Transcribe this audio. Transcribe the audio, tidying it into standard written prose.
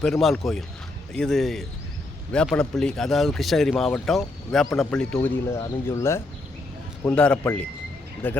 பெருமாள் கோயில். இது வேப்பனப்பள்ளி, அதாவது கிருஷ்ணகிரி மாவட்டம் வேப்பனப்பள்ளி தொகுதியில் அமைஞ்சுள்ள குந்தாரப்பள்ளி. இந்த